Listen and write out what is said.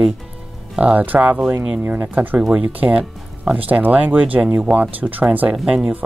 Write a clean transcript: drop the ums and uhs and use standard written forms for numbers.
Traveling and you're in a country where you can't understand the language and you want to translate a menu, for